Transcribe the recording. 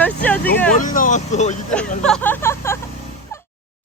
몇 시야 지금? 너무 멀리 나왔어. 이제.